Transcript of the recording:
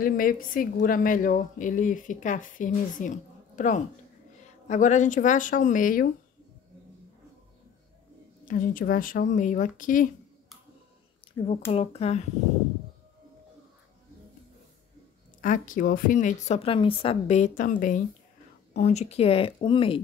Ele meio que segura melhor, ele fica firmezinho. Pronto. Agora, a gente vai achar o meio. A gente vai achar o meio aqui. Eu vou colocar aqui o alfinete, só pra mim saber também onde que é o meio.